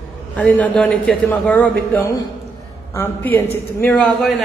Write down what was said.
And he not done it yet. He go rub it down and paint it. Mirror going.